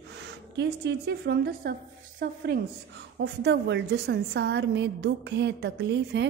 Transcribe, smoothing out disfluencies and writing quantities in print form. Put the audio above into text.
किस चीज़ से? From the sufferings of the world, जो संसार में दुख है, तकलीफ है।